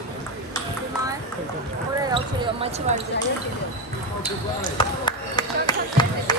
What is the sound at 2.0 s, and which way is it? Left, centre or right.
Basketball bounce, centre.